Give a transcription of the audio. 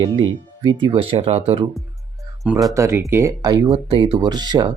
ವಿಧಿವಶರಾದರು. ಮೃತರಿಗೆ 55 ವರ್ಷ.